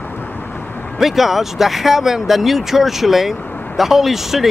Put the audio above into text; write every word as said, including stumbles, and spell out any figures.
Because the heaven, the New Jerusalem, the holy city.